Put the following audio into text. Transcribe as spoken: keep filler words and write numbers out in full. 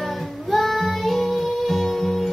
ไหว